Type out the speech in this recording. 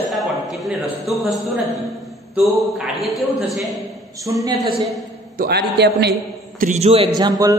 પણ એટલે રસ્તો ખસતો નથી, તો કાર્ય કેવું થશે? શૂન્ય થશે. તો આ રીતે આપણે ત્રીજો એક્ઝામ્પલ.